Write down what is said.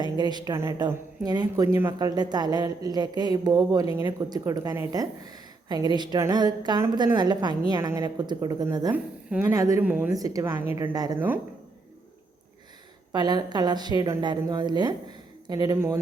ഭയങ്കര ഇഷ്ടമാണ് കേട്ടോ. ഇങ്ങനെ കുഞ്ഞു മക്കളുടെ തലയിലേക്ക് ഈ ബോ പോലെ ഇങ്ങനെ കുത്തി കൊടുക്കാനായിട്ട് ഭയങ്കര ഇഷ്ടമാണ്. അത് കാണുമ്പോൾ തന്നെ നല്ല ഭംഗിയാണ് അങ്ങനെ കുത്തി കൊടുക്കുന്നത്. അങ്ങനെ അതൊരു 3 സെറ്റ് വാങ്ങിയിട്ടുണ്ടായിരുന്നു. പല കളർ ഷെയ്ഡുണ്ടായിരുന്നു അതിൽ. അങ്ങനെ ഒരു 3.